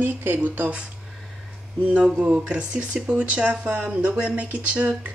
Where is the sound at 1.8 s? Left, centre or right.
Right.